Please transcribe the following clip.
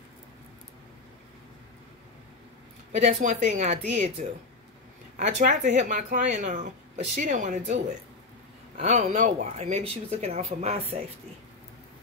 But that's one thing I did do. I tried to help my client on, but she didn't want to do it. I don't know why. Maybe she was looking out for my safety.